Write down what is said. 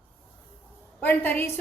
पण तरी.